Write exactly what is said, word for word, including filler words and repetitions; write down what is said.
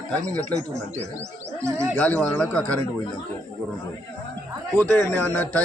Timing ఎట్లయితుందంటే ఈ ఈ గాలి వానలకు ఆ కరెంట్ పోయింది అనుకో, ఒక రెండు రోజులు పోతే నా- నా.